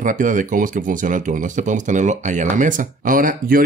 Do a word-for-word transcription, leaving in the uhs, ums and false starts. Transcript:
Rápida de cómo es que funciona el turno. Este podemos tenerlo ahí a la mesa. Ahora, yo